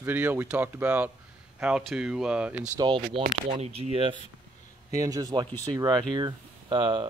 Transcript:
Video we talked about how to install the 120 GF hinges like you see right here.